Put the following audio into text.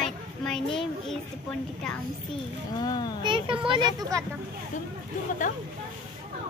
My name is Pondita Amsi. तुम बताओ।